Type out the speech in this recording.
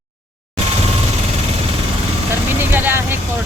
तर मी निघाले आहे.